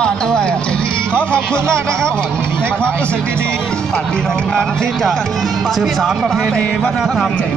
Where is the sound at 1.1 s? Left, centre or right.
Right.